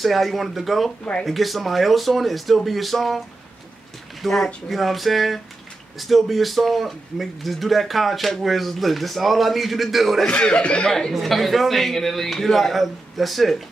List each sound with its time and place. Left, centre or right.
0.0 s speech: centre
4.2 s speech: centre
10.3 s speech: left
10.9 s speech: centre
11.1 s speech: centre